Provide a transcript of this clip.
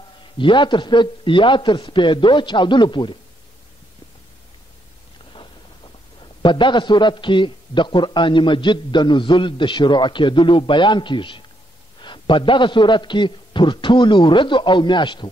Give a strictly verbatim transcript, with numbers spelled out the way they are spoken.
یا تر سپې یا تر سپېدو چاودلو پورې. په دغه صورت کې د قرآن مجید د نزول د شروع کېدلو بیان کیږي. په دغه صورت کې پر ټولو ورځو او میاشتو.